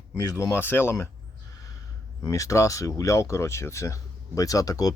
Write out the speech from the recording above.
Між двома селами, між трасою гуляв, коротше, оце бойця такого.